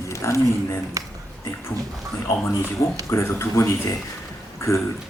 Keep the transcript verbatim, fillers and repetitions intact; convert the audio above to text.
이제 따님이 있는 네, 부, 어머니시고 그래서 두 분이 이제 그.